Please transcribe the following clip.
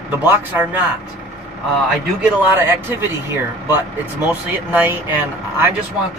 The bucks are not. I do get a lot of activity here, but it's mostly at night, and I just want